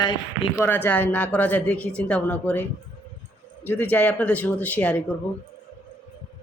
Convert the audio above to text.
কী করা যায় না করা যায় দেখি চিন্তা ভাবনা করে। যদি যাই আপনাদের সঙ্গে তো শেয়ারই করবো।